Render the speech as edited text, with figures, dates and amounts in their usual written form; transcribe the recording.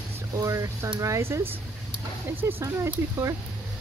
Or sunrises. Did I say sunrise before?